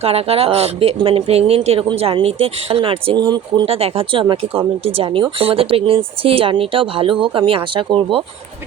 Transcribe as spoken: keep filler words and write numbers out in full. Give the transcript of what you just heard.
কারা কারা মানে প্রেগনেন্ট এরকম জার্নিতে নার্সিংহোম কোনটা দেখাচ্ছ আমাকে কমেন্টে জানিও। তোমাদের প্রেগনেন্সি জার্নিটাও ভালো হোক আমি আশা করব।